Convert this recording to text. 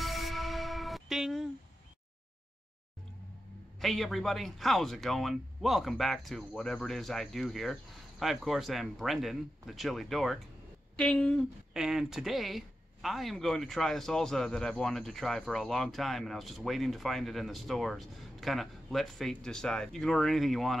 Ding! Hey everybody, how's it going? Welcome back to whatever it is I do here. I, of course, am Brendan, the Chili Dork. Ding! And today, I am going to try a salsa that I've wanted to try for a long time, and I was just waiting to find it in the stores to kind of let fate decide. You can order anything you want.